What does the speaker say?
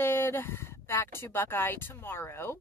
Back to Buckeye tomorrow.